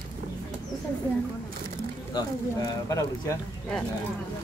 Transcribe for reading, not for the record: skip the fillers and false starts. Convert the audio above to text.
Rồi, bắt đầu được chưa? Dạ.